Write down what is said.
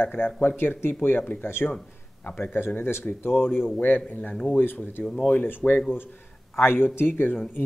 Crear cualquier tipo de aplicación, aplicaciones de escritorio, web, en la nube, dispositivos móviles, juegos, IoT, que son